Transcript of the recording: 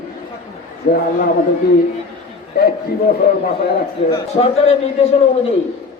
যে আল্লাহ আমাদেরকে একটি বছর বাঁচায় রাখছে। সরকারের নির্দেশনা অনুযায়ী।